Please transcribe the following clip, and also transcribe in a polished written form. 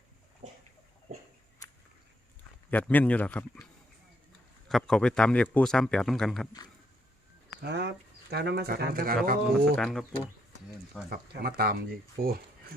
แอดมินอยู่แล้วครับ ครับ เขาไปตามเลขปู่ 38 นำกันครับ ครับ กราบนมัสการครับ ครับ นมัสการครับปู่ ครับ มาตามอีกปู่